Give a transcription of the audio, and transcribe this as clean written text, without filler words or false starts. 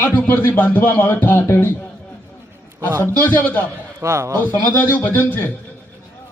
ઠાઠ ઉપરથી બાંધવામાં આવે ઠાઠડી. આ શબ્દો છે બધા, બહુ સમજવા જેવું ભજન છે.